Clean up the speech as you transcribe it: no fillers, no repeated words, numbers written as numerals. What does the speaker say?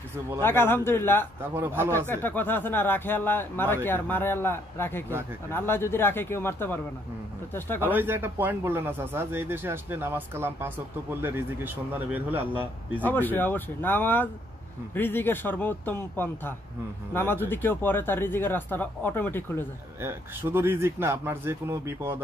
কিছু বলার আলহামদুলিল্লাহ। তারপরে ভালো আছে। একটা কথা আছে না, রাখে আল্লাহ মারে কে, আর মারে আল্লাহ রাখে কে। আল্লাহ যদি রাখে কেউ মারতে পারবে না। তো চেষ্টা করেন। ওই যে একটা পয়েন্ট বললেন না চাচা, যে এই দেশে আসলে নামাজ কালাম পাঁচ ওয়াক্ত পড়লে রিজিকের সন্ধানে বের হলে আল্লাহ রিজিক অবশ্যই অবশ্যই নামাজ রিজিকের সর্বোত্তম পন্থা। নামাজ যদি কেউ পড়ে তার রিজিকের রাস্তাটা অটোমেটিক খুলে যায়। শুধু রিজিক না, আপনার যে কোনো বিপদ।